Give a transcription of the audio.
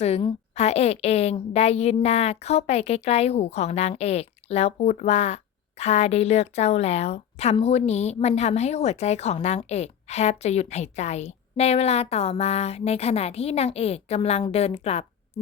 ๆ พระเอกเองได้ยื่นหน้าเข้าไปใกล้ๆหูของนางเอก แล้วพูดว่าข้าได้เลือกเจ้าแล้วคำพูดนี้มันทำให้หัวใจของนางเอกแทบจะหยุดหายใจ ในเวลาต่อมาในขณะที่นางเอกกำลังเดินกลับ